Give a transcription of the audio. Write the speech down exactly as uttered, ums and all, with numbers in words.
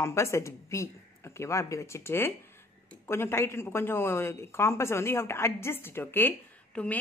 Compass at B, ஓகேவா? இப்படி வச்சுட்டு கொஞ்சம் டைட்டன், கொஞ்சம் காம்பஸை வந்து you have to adjust it, okay, to make.